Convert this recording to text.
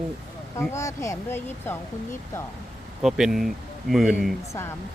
เขาก็แถมด้วย22คูณ22 ก็เป็นหมื่น 3